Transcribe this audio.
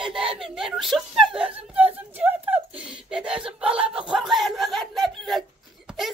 Энемин, мен ушундай өзүмдү өзүм жеп атам. Мен өзүм баламды коргой албаганыма бир.